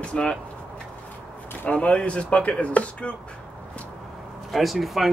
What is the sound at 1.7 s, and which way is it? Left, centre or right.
Speech, left.